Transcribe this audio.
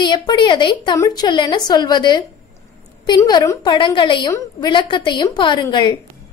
எப்படி அதை தமிழ்ச் சொல்லென சொல்வது? பின்வரும் படங்களையும் விளக்கத்தையும் பாருங்கள்.